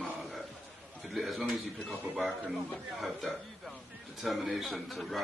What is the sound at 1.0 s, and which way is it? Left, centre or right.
Speech, centre.